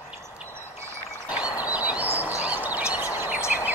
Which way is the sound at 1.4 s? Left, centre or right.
Right.